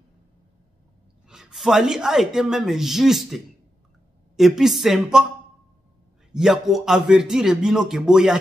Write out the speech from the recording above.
Fally a été même juste et puis sympa ya koavertir bino ke boya.